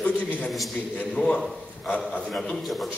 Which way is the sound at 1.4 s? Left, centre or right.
Centre.